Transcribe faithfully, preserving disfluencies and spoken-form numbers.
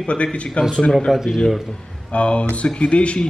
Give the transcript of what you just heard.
په دې کې چې کم څومره پاتې دي ورته او څه کېدی شي.